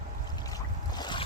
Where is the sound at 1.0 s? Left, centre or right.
Centre.